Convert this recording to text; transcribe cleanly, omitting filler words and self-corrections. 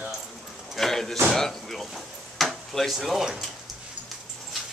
Carry this out and we'll place it on him.